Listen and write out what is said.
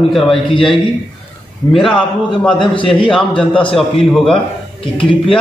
कार्रवाई की जाएगी। मेरा आप लोगों के माध्यम से यही आम जनता से अपील होगा कि कृपया।